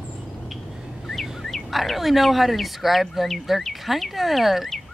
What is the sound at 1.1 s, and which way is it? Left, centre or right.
Speech, centre.